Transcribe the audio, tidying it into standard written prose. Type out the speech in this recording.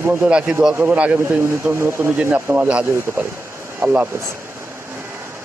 পর্যন্ত রাখি, দোয়া করবেন আগামীতে নতুন নতুন নিজের নিয়ে আপনার মাঝে হাজির হতে পারি। আল্লাহ হাফেজ।